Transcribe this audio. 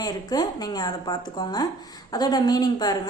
இருக்குது, நீங்கள் அதை பார்த்துக்கோங்க. அதோட மீனிங் பாருங்கள்.